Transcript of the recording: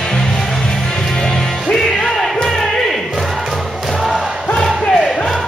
BIK 함께.